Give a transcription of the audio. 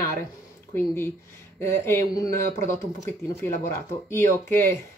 Quindi è un prodotto un pochettino più elaborato. Io che